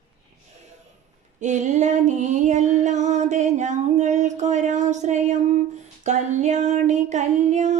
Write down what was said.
ഇല്ല നീയല്ലാതെ ഞങ്ങൾക്കൊരാശ്രയം. കല്യാണി കല്യാ.